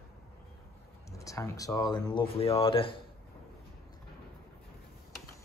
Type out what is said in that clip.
The tank's all in lovely order.